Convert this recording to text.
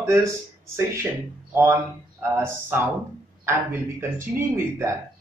This session on sound, and we'll be continuing with that.